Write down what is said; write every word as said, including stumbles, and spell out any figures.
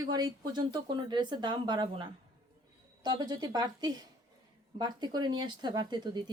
ঘরে ঈদ পর্যন্ত কোনো ড্রেসের দাম বাড়াবো না, তবে যদি বাড়তি বাড়তি করে নিয়ে আসতে হয়, বাড়তি তো দিতে।